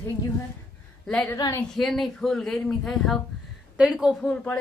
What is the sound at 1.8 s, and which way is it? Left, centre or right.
A woman's voice, centre.